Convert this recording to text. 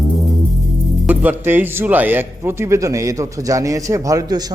বুধবার 23 জুলাই এক প্রতিবেদনে এ তথ্য জানিয়েছে ভারতীয়।